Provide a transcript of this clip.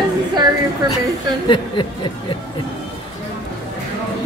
Necessary information.